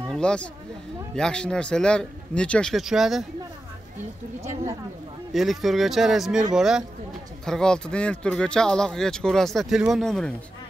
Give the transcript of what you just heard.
Xullas, yaxshi narsalar necha yoshga tushadi? 54 gacha razmer bor, a? 46 dan 54 gacha aloqaga chiqaverasizlar. Telefon nomeringiz?